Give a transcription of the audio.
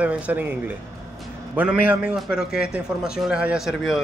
Deben ser en inglés. Bueno, mis amigos, espero que esta información les haya servido.